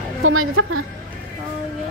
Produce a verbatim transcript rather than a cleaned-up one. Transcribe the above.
Phô mai sắp hả?